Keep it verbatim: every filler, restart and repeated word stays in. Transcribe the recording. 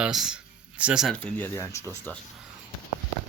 Sizə sərf eləyər yəni ki, dostlar.